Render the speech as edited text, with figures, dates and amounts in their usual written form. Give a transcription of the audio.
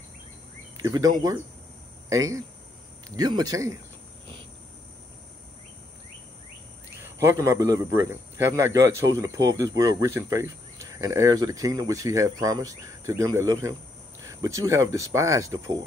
If it don't work, and give them a chance. Hearken, my beloved brethren, have not God chosen the poor of this world rich in faith and heirs of the kingdom which he hath promised to them that love him? But you have despised the poor.